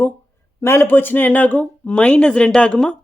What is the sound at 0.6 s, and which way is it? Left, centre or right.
Speech, left.